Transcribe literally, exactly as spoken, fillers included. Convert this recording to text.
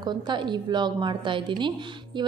ಅಂತ ಈ ವ್ಲಾಗ್ ಮಾಡ್ತಾ ಇದ್ದೀನಿ.